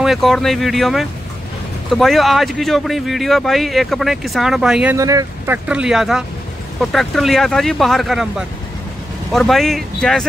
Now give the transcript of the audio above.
एक और नई वीडियो में। तो भाई आज की जो अपनी वीडियो है भाई, एक अपने किसान भाई हैं, इन्होंने ट्रैक्टर लिया था और ट्रैक्टर लिया था जी बाहर का नंबर। और भाई जैसे